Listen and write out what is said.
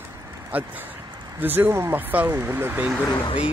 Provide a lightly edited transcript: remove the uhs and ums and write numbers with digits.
The zoom on my phone wouldn't have been good enough.